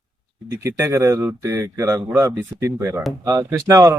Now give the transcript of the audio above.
இப்படி கிட்ட இருக்கிற ரூட்டு இருக்கிறவங்க கூட அப்படி சுத்தின்னு போயிடுறாங்க. கிருஷ்ணாவரம்.